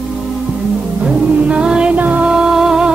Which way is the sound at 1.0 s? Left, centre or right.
Centre.